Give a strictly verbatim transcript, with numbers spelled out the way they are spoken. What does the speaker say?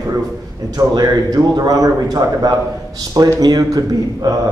Roof and total area. Dual durometer, we talked about. Split mu could be uh,